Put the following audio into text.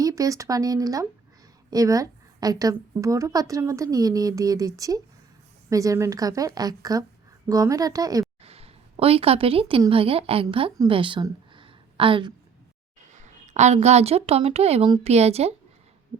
Paste বানিয়ে নিলাম। এবার একটা বড় পাত্রের মধ্যে নিয়ে নিয়ে দিয়ে দিচ্ছি মেজারমেন্ট কাপের 1 কাপ গমের আটা, ওই কাপেরই 3 ভাগের 1 ভাগ বেসন, আর গাজর, টমেটো এবং পেঁয়াজের।